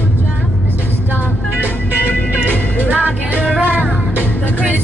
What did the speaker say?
Stop rocking around the Christmas.